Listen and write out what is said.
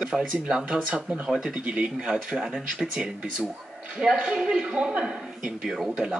Ebenfalls im Landhaus hat man heute die Gelegenheit für einen speziellen Besuch. Herzlich willkommen! Im Büro der